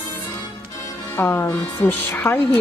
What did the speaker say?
Some high